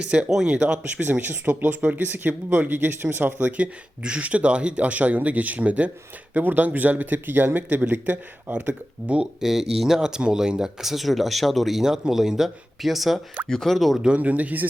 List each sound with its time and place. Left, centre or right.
0.1 s speech: centre
0.8 s speech: right
1.8 s speech: right
9.4 s speech: centre
13.5 s speech: centre
14.2 s speech: right